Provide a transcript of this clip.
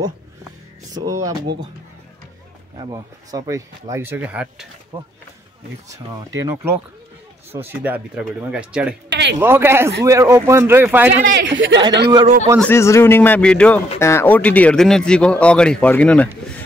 हो। सो अब गएको, अब सबै लागिसक्यो हाट हो। It's 10 o'clock. So सिधा भित्र भेटौँ गाइस, चाँडै। ल guys, we are open रे, finally we are open. She's ruining my video. OTT हेर्दैन चिको, अगाडि फर्किनु न।